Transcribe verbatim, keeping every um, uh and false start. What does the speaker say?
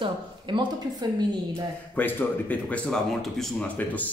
È molto più femminile. Questo, ripeto, questo va molto più su un aspetto.